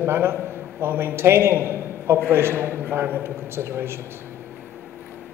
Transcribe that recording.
Manner while maintaining operational environmental considerations.